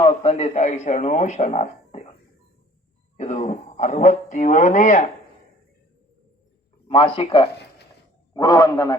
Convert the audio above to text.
ತಂದೆ ತಾಯಿ ಶರಣು ಶರಣಾರ್ಥಿಗಳು. ಇದು 67ನೆಯ ಮಾಸಿಕ ಗುರುವಂದನ.